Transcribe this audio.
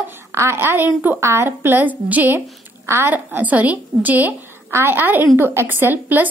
IR into R plus J R, sorry, J IR into XL plus.